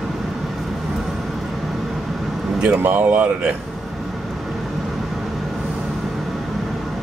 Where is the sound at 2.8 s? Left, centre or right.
Right.